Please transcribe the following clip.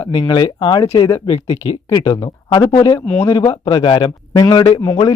നിങ്ങളെ ആഡ് ചെയ്ത വ്യക്തിക്ക് കിട്ടുന്നു. അതുപോലെ 3 രൂപ പ്രകാരം നിങ്ങളുടെ മുകളിൽ.